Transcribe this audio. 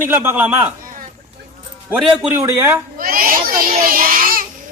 பார்க்கலாமா? ஒரே குறியுடைய.